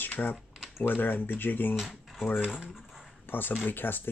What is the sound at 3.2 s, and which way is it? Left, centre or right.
Speech, left.